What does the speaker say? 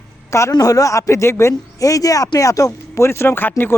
কারণ হলো আপনি দেখবেন এই যে আপনি এত পরিশ্রম খাটনি।